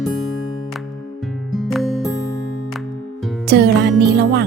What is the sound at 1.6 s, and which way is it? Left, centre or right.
Music, centre.